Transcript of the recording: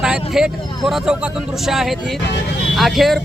थेट थोरात चौकातून दृश्य आहेत ही. अखेर.